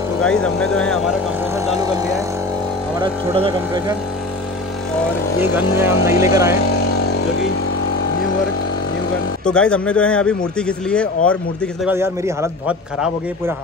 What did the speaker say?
तो गाइस हमने जो है हमारा कंप्रेसर चालू कर लिया है, हमारा छोटा सा कंप्रेसर। और ये गन जो है हम नहीं लेकर आए हैं, जो कि new work new gun. तो गाइस हमने जो है अभी मूर्ति खींच ली है और मूर्ति खींचने के बाद यार मेरी हालत बहुत ख़राब हो गई है, पूरा।